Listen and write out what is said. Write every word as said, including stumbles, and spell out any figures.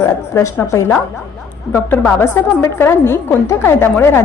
प्रश्न पहिला, डॉक्टर बाबासाहेब आंबेडकरांनी कोणत्या कायद्यामुळे?